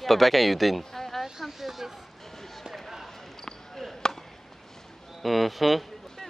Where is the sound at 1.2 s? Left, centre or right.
Centre.